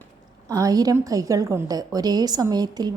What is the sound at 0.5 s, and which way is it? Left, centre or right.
A woman's voice, centre.